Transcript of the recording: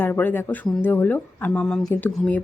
তারপরে দেখো সন্ধে হলো আর মামাম কিন্তু ঘুমিয়ে।